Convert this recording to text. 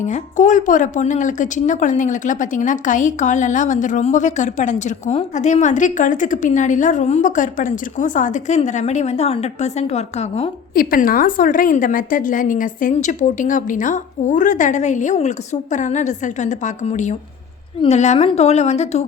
School போகிற பொண்ணுங்களுக்கு, சின்ன குழந்தைங்களுக்குலாம் பார்த்தீங்கன்னா கை காலெல்லாம் வந்து ரொம்பவே கருப்படைஞ்சிருக்கும். அதே மாதிரி கழுத்துக்கு பின்னாடிலாம் ரொம்ப கருப்படைஞ்சிருக்கும். ஸோ அதுக்கு இந்த ரெமெடி வந்து 100% ஒர்க் ஆகும். இப்போ நான் சொல்கிற இந்த மெத்தடில் நீங்கள் செஞ்சு போட்டிங்க அப்படின்னா ஒரு தடவையிலேயே உங்களுக்கு சூப்பரான ரிசல்ட் வந்து பார்க்க முடியும். இந்த லெமன் தோலை வந்து தூக்கி